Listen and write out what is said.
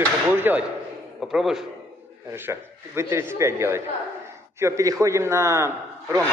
Что будешь делать? Попробуешь? Хорошо. Вы 35 делаете. Все, переходим на Рома.